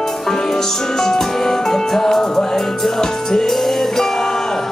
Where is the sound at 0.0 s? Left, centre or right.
Centre.